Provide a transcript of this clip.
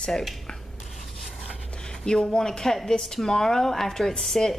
Soap. You'll want to cut this tomorrow after it's sit.